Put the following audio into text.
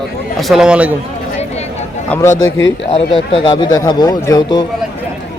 আসসালামু আলাইকুম। আমরা দেখি আরো কয়েকটা গাভী দেখাবো, যেহেতু।